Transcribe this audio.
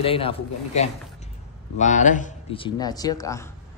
Đây là phụ kiện đi kèm. Và đây thì chính là chiếc.